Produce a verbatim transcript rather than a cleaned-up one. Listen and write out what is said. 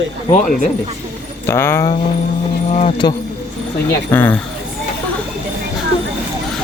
เพาะเลยเด้อ ตา โต ใส่แยก อ่า